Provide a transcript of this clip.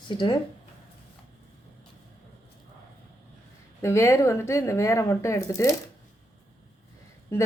வச்சுட்டு இந்த வேர் வந்துட்டு இந்த வேரை மட்டும் எடுத்துகிட்டு இந்த